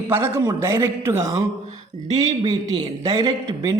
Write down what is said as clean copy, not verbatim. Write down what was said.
ఈ పథకము డైరెక్ట్గా DBT, direct.